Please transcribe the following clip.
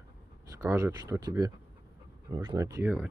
Скажет, что тебе нужно делать.